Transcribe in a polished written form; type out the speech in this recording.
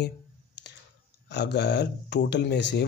अगर टोटल में से।